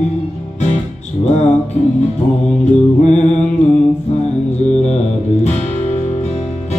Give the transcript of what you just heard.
So I'll keep on doing the things that I do.